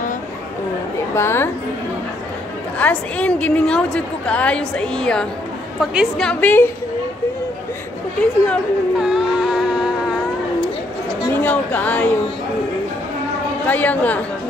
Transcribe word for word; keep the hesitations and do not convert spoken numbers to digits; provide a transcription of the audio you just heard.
Oh, di ba? As in, gimingaw jud ko kaayo sa iya. Pakis nga, be. Pakis nga, be. Mingaw kaayo. Mm-mm. Kaya nga.